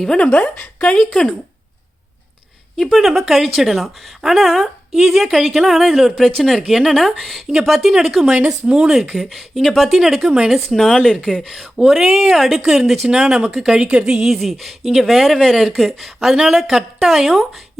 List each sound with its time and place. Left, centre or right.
0.3 s a woman's voice: left
0.9 s speech: centre
2.7 s speech: centre
4.9 s a woman's voice: centre
8.4 s speech: centre
9.1 s speech: centre
9.9 s speech: centre
10.7 s speech: centre
11.1 s speech: centre
11.4 s speech: centre
14.5 s speech: centre
16.3 s speech: centre